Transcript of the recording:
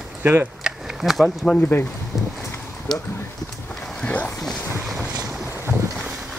Jerry, 20 Mann gebankt. Ja.